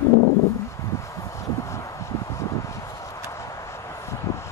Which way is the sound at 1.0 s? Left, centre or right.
Left.